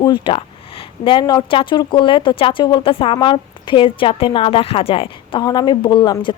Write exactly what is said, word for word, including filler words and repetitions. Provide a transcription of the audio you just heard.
উল্টা। দেন ওর চাচুর কোলে, তো চাচু বলতেছে আমার ফেস যাতে না দেখা যায়। তখন আমি বললাম যে।